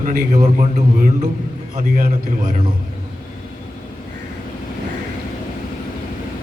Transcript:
മുന്നണി ഗവൺമെൻറ് വീണ്ടും അധികാരത്തിൽ വരണം.